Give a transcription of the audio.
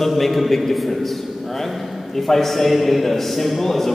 Not make a big difference, all right? If I say it in the simple as a